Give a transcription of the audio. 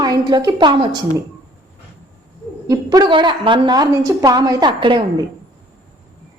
మా ఇంట్లోకి పాము వచ్చింది. ఇప్పుడు కూడా 1 అవర్ నుంచి పాము అయితే అక్కడే ఉంది.